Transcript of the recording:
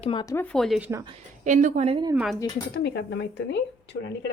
మాత్రమే ఫోల్డ్ చేసిన. ఎందుకు అనేది నేను మార్క్ చేసిన తర్వాత మీకు అర్థమవుతుంది. చూడండి, ఇక్కడ.